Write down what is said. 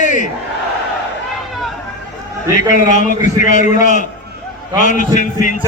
ఇక్కడ రామకృష్ణ గారు కూడా కాన్స్టిట్యున్సీ.